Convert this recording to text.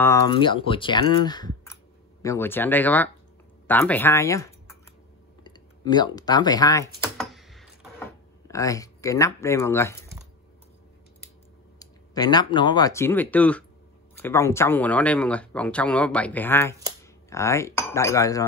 Miệng của chén đây các bác, 8,2 nhá. Miệng 8,2. Đây, cái nắp đây mọi người. Cái nắp nó vào 9,4. Cái vòng trong của nó đây mọi người, vòng trong nó 7,2. Đấy, đậy vào.